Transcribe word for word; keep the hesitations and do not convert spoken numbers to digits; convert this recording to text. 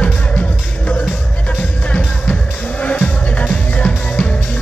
Ton kimono et ta pyjama. Kimono et ta pyjama, ton.